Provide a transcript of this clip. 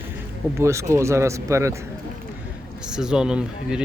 Обов'язково зараз перед сезоном.